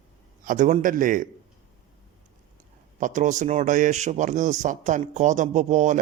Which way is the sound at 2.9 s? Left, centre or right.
Right.